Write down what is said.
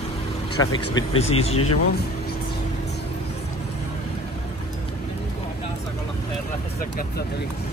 Traffic's a bit busy as usual.